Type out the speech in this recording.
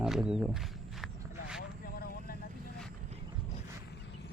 આ બધું જો.